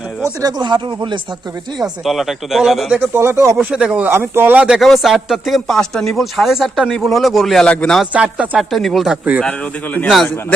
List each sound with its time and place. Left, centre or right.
0.6 s speech: right
1.8 s a man's voice: centre
3.2 s speech: right
3.6 s speech: centre
4.1 s speech: right
4.8 s a man's voice: centre
8.1 s speech: centre
8.5 s a man's voice: centre
9.0 s speech: centre
9.4 s a man's voice: centre